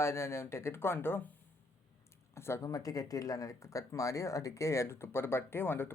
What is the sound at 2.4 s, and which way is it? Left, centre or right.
Speech, left.